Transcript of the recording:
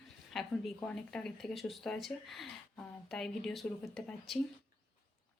এখন রিকো অনেকটা আগের থেকে সুস্থ আছে, তাই ভিডিও শুরু করতে পারছি।